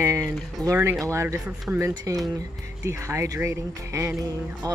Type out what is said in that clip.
And learning a lot of different fermenting, dehydrating, canning, all.